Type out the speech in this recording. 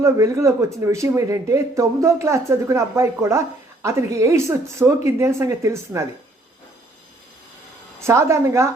వెలుగులోకి వచ్చిన విషయం ఏంటంటే, 9వ క్లాస్ చదువుకున్న అబ్బాయికి కూడా అతనికి ఎయిడ్స్ సోకింది అని సంగతి తెలుస్తున్నది. సాధారణంగా